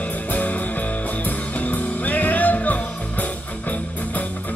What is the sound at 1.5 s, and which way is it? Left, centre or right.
Music, left.